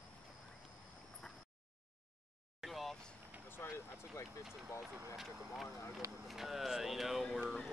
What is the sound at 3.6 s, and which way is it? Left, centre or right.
Vehicle, left.